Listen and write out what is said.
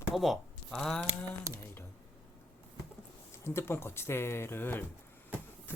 어머, 아, 네, 이런. 핸드폰 거치대를.